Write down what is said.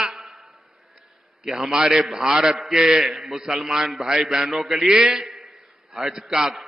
कि हमारे भारत के मुसलमान भाई बहनों के लिए हज का।